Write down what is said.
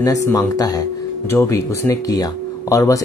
मांगता है जो भी उसने किया और बस।